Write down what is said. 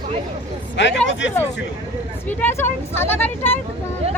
স্পিডে ছিল। স্পিডে ওই সাদা গাড়িটা।